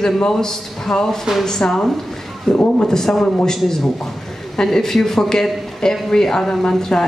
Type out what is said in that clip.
The most powerful sound. И Ом — это самый мощный звук. And if you forget every other mantra.